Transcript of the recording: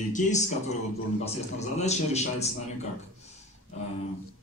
Кейс, который вот был непосредственно в задаче, решается нами как?